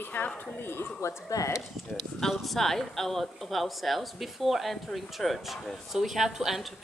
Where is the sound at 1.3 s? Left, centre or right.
Left.